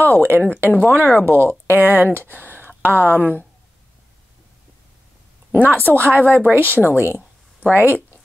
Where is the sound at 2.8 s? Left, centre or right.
Left.